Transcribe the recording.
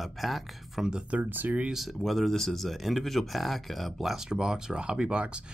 Pack from the third series, whether this is an individual pack, a blaster box, or a hobby box.